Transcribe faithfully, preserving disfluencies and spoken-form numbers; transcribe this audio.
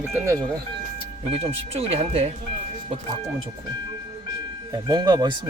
끝내주고 여기 좀 십주그리한데 뭐또 바꾸면 좋고. 네, 뭔가 멋있습니다.